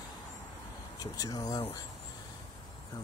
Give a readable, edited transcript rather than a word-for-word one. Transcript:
Chucked it all out.